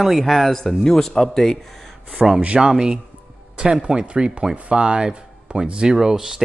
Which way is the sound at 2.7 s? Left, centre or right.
Centre.